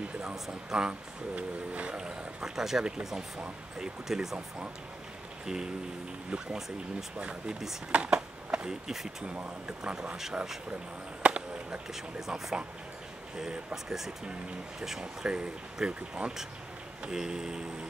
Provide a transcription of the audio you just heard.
Dans son temps à partager avec les enfants, à écouter les enfants. Et le conseil municipal avait décidé et effectivement de prendre en charge vraiment la question des enfants, et parce que c'est une question très préoccupante. Et